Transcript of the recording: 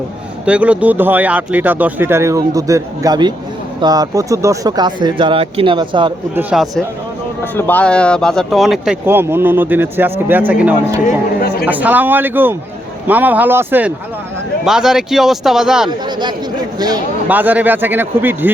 তো এগুলো দুধ হয় 8 লিটার 10 লিটার এরকম দুধের গাভী। আর প্রচুর দর্শক আছে যারা কিনা বেচার উদ্দেশ্যে আছে। আসলে বাজারটা অনেকটাই কম অন্য অন্য দিনের চেয়ে, আজকে বেচা কিনা অনেকটাই কম। আসসালামু আলাইকুম মামা, ভালো আছেন? বাজারে কি অবস্থা বাজার? বাজারে বেচা কিনা খুবই ঢিল।